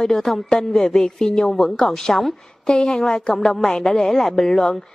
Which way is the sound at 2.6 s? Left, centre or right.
Left.